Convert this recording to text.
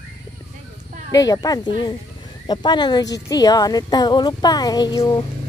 Đây giờ bán gì? Giờ bán là chỉ gì à? Nó tờ ô lúc ba yêu.